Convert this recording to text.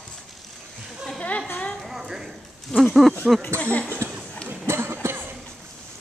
Came out great.